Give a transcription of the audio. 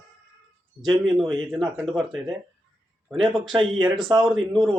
ಜಮೀನು ಈ ದಿನ ಕಂಡು ಬರ್ತಾ ಇದೆ. ಕೊನೆ ಪಕ್ಷ ಈ 2200.